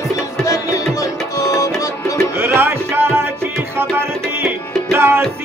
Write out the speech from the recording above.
راشه چې خبر دی.